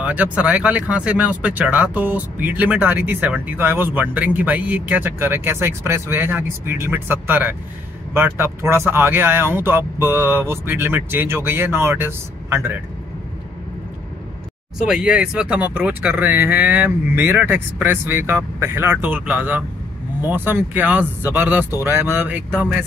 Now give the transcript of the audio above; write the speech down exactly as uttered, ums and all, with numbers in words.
जब सराय काले खां से मैं उस पर चढ़ा तो स्पीड लिमिट आ रही थी सेवेंटी, तो I was wondering कि भाई ये क्या चक्कर है, कैसा एक्सप्रेस वे है जहाँ की स्पीड लिमिट सत्तर है। बट अब थोड़ा सा आगे आया हूँ तो अब वो speed limit change हो गई है, now it is hundred. So भैया इस वक्त हम अप्रोच कर रहे हैं मेरठ एक्सप्रेस वे का पहला टोल प्लाजा। मौसम क्या ज़बरदस्त हो रहा है, मतलब एकदम ऐसे।